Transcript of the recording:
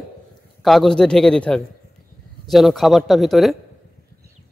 কাগজ দিয়ে ঢেকে দিতে হবে, যেন খাবারটা ভিতরে।